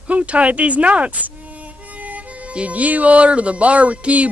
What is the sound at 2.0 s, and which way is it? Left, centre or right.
Harmonica, right.